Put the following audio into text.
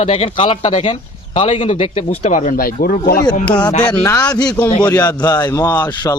দেখেন কালারটা দেখেন, তাহলেই কিন্তু দেখতে বুঝতে পারবেন ভাই গরুর গলা কম্বল, নাভি কম্বল রিয়াদ ভাই, মাশাআল্লাহ।